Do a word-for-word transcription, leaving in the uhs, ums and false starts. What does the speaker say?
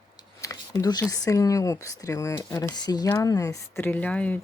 Дуже сильні обстріли. Росіяни стріляють.